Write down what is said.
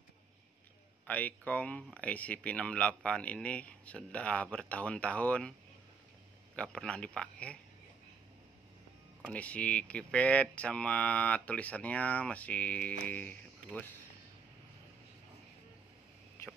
Icom ICP68 ini sudah bertahun-tahun gak pernah dipakai. Kondisi keypad sama tulisannya masih bagus.